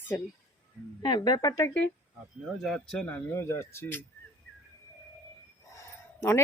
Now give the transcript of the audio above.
হ্যাঁ, ব্যাপারটা কি? আপনিও যাচ্ছেন, আমিও যাচ্ছি। অনেক।